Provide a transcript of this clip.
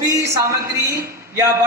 भी सामग्री या।